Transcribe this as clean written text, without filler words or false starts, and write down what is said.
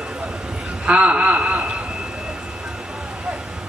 हाँ।